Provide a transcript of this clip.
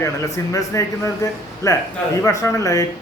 അല്ലേ? സിനിമയെ സ്നേഹിക്കുന്നവർക്ക് അല്ലേ ഈ വർഷമാണല്ലോ.